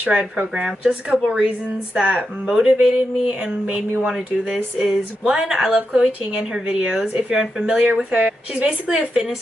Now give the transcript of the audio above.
Shred program. Just a couple reasons that motivated me and made me want to do this is, one, I love Chloe Ting and her videos. If you're unfamiliar with her, she's basically a fitness